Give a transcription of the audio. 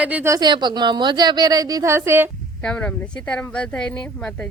દીધો છે, પગમાં મોજા પહેરાઈ દીધા છે. રામ રામ ને સીતારામ બધાયને, માતાજી.